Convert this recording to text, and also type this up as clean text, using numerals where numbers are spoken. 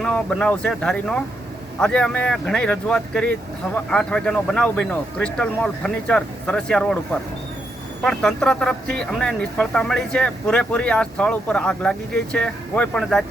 નો બનાવ છે ધારીનો. આજે અમે ઘણી રજૂઆત કરી. 8 વાગ્યાનો બનાવ બન્યો crystal mall furniture, Sarasiya road ઉપર, પણ તંત્ર તરફથી અમને નિષ્ફળતા મળી છે પૂરેપૂરી. આ સ્થળ ઉપર આગ લાગી ગઈ છે. કોઈ પણ જાત.